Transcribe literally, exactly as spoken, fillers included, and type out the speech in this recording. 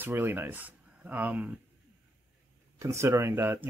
It's really nice. Um, considering that, you